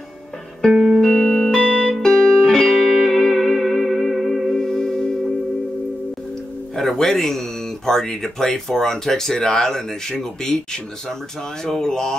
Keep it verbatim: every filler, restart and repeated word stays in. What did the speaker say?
Had a wedding party to play for on Texada Island at Shingle Beach in the summertime. So long.